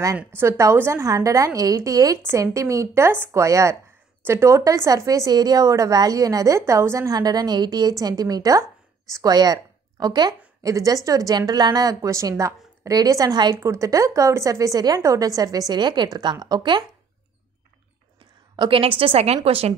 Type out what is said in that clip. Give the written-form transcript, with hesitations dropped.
So 1188 centimeter square. So total surface ஏரியாவோட value என்னது? 1188 centimeter square. Okay, இது just ஒரு ஜென்ரலான question தான். Radius and height கொடுத்துட்டு curved surface area and total surface area கேட்டிருக்காங்க. Okay, next second question.